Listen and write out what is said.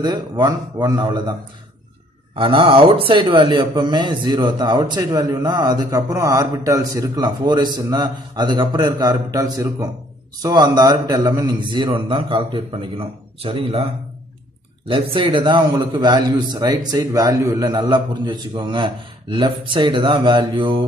1 1 அவ்வளோதான். ஆனால் out side value எப்பவுமே 0 தான். அவுட் சைடு வேல்யூனா அதுக்கப்புறம் ஆர்பிட்டால்ஸ் இருக்கலாம். 4sன்னா அதுக்கப்புறம் இருக்க ஆர்பிட்டால்ஸ் இருக்கும். ஸோ அந்த ஆர்பிட்டல் எல்லாமே நீங்கள் 0ன்னு தான் கால்குலேட் பண்ணிக்கணும். சரிங்களா? லெஃப்ட் சைடு தான் உங்களுக்கு values, right side value இல்லை. நல்லா புரிஞ்சு வச்சுக்கோங்க. லெஃப்ட் சைடு தான் வேல்யூ.